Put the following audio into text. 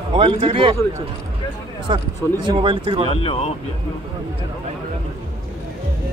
Mobile नीचे करिए sir, नीचे मोबाइल नीचे करो।